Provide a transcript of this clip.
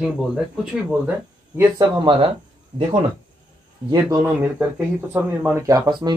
बोल दे, कुछ भी बोल दे, ये सब हमारा देखो ना, ये दोनों मिलकर के ही तो सब निर्माण के आपस में।